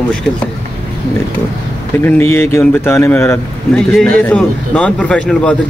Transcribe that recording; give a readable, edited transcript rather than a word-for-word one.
मुश्किल से। बिल्कुल, लेकिन ये कि उन पे ताने वगैरह नहीं, ये तो नॉन प्रोफेशनल बात है।